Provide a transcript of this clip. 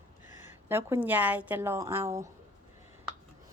แล้วคุณยายจะลองเอา